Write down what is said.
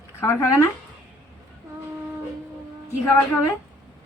খাবার খাবে না? কি খাবার খাবে?